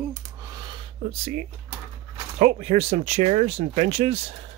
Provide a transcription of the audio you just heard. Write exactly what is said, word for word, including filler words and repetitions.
Let's see. Oh, here's some chairs and benches.